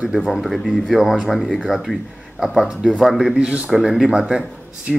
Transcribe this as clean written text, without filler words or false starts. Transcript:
De vendredi, via Orange Money est gratuit. À partir de vendredi jusqu'au lundi matin, si